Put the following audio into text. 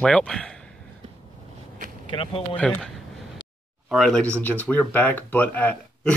Well, can I put one in? All right, ladies and gents, we are back, but at...